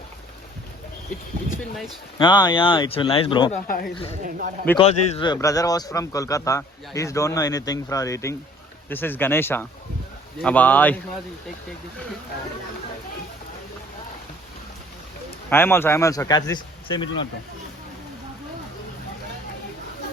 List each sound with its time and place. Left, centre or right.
2.1 s speech: centre
4.2 s speech: right
4.8 s speech: centre
15.4 s speech: centre